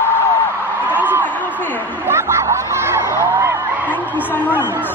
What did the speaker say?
It goes with my outfit. Thank you so much.